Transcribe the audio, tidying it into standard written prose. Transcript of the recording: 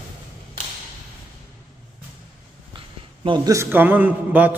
Now this common bathroom.